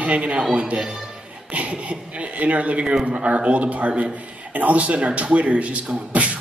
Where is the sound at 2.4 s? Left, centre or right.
Right.